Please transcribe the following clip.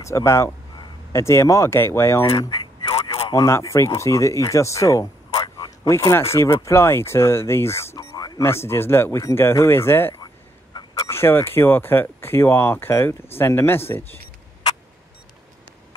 About a DMR gateway on that frequency that you just saw. We can actually reply to these messages. Look, we can go, who is it? Show a QR code, send a message.